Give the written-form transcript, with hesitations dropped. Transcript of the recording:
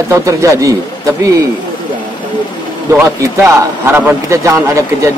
Atau terjadi, tapi doa kita, harapan kita jangan ada kejadian.